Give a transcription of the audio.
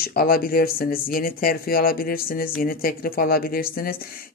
Alabilirsiniz. Yeni terfi alabilirsiniz. Yeni teklif alabilirsiniz.